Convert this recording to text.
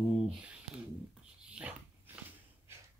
(no speech)